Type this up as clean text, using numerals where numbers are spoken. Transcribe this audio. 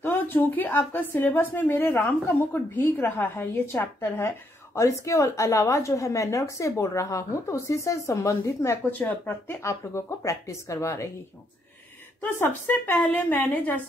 तो चूंकि आपका सिलेबस में मेरे राम का मुकुट भीग रहा है ये चैप्टर है, और इसके अलावा जो है मैं नर्क से बोल रहा हूँ, तो उसी से संबंधित मैं कुछ प्रत्यय आप लोगों को प्रैक्टिस करवा रही हूँ। तो सबसे पहले मैंने जैसे